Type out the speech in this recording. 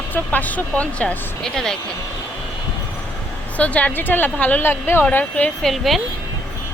মাত্র 550। এটা দেখেন। সো যার যেটা ভালো লাগবে অর্ডার করে ফেলবেন।